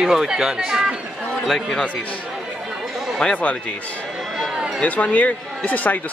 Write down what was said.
With guns, like Hiroki's. My apologies. This one here, this is Saido.